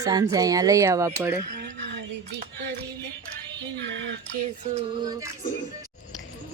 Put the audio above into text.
સાંજે અહીંયા લઈ આવવા પડે. મારી દીકરીને.